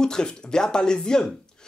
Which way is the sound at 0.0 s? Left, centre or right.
Centre.